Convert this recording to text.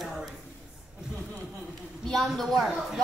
Beyond the words.